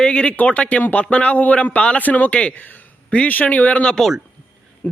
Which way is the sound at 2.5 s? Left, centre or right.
Left.